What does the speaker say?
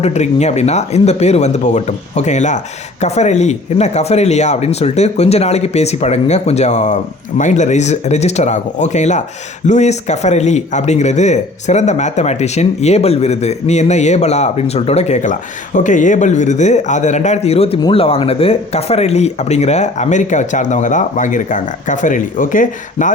இருக்கீங்க அப்படின்னா இந்த பேர் வந்து போகட்டும். ஓகேங்களா? கஃபரெலி என்ன கஃபரெலியா அப்படின்னு சொல்லிட்டு கொஞ்ச நாளைக்கு பேசி பழகுங்க, கொஞ்சம் மைண்டில் ரெஜிஸ்டர் ஆகும். ஓகேங்களா? லூயிஸ் கஃபரெலி அப்படிங்கிறது சிறந்த மேத்தமேட்டிஷியன், ஏபல் விருது. நீ என்ன ஏபலா அப்படின்னு சொல்லிட்டு கூட கேட்கலாம். ஓகே, ஏபல் விருது அதை 2023 வாங்கினது கஃபரெலி அப்படிங்கிற அமெரிக்காவை சார்ந்தவங்க தான் வாங்கியிருக்காங்க. கஃபரெலி. ஓகே.